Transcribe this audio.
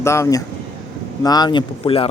Давня, давня популярна.